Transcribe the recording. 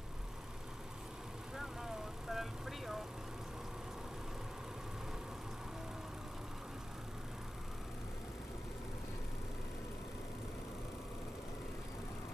Vamos para el frío.